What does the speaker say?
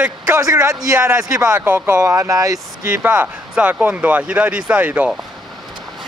かわしてくるか。いや、ナイスキーパー。ここはナイスキーパー。さあ今度は左サイド。